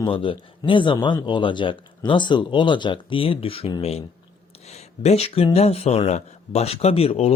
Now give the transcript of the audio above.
Olmadı, ne zaman olacak, nasıl olacak diye düşünmeyin. 5 günden sonra başka bir